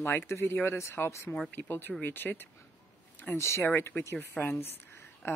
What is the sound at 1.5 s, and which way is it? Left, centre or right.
Speech, left.